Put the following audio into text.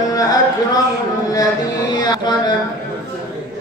الأكرم الذي قلم.